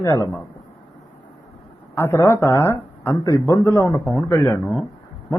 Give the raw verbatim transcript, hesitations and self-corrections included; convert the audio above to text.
కాల మాకు. ఆ తర్వాత అంత ఇబ్బందుల్లో ఉన్న పవన్ కళ్యాణ్.